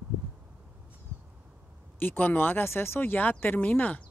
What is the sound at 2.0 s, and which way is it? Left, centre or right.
A woman's voice, left.